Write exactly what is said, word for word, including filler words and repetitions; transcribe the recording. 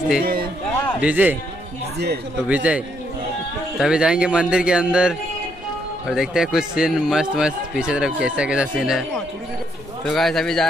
DJ तो विजय। तभी जाएंगे मंदिर के अंदर और देखते हैं कुछ सीन मस्त मस्त, पीछे तरफ कैसा कैसा सीन है। तो गाइस अभी जा।